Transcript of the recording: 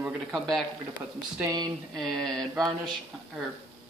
We're going to come back, we're going to put some stain and varnish, or